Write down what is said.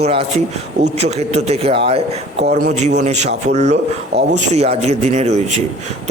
রাশি, উচ্চক্ষেত্র থেকে আয়, কর্মজীবনে সাফল্য অবশ্যই আজকের দিনে রয়েছে।